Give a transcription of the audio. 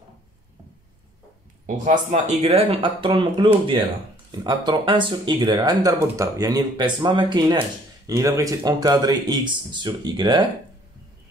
وخاصنا y نأطرو المقلوب ديالها، نأطرو 1 sur y عاد نضربو الضرب، يعني القسمة ما كايناش. يعني الا بغيتي encadrer x sur y.